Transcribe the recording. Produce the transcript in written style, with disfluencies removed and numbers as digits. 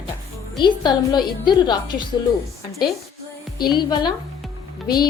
ఈ స్థలంలో ఇద్దరు రాక్షసులు అంటే ఇల్వల,